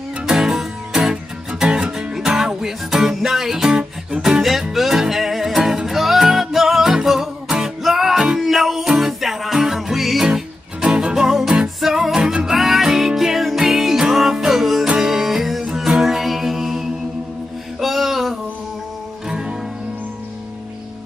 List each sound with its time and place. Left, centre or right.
0.2 s music: centre
3.6 s music: centre
4.4 s music: centre
10.2 s music: right
17.7 s a sound: centre
19.2 s music: centre